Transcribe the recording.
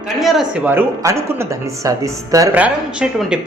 కన్యారాశి వారు అనుకున్న దాన్ని సాధిస్తారు. ప్రారంభించేటువంటి